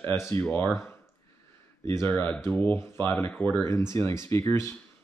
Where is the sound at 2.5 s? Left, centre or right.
Left.